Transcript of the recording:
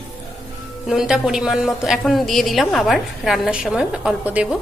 নুনটা পরিমাণ মতো এখন দিয়ে দিলাম, আবার রান্নার সময় অল্প দেব।